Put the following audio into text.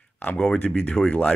I'm going to be doing live.